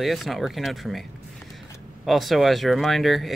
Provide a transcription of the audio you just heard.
It's not working out for me. Also, as a reminder,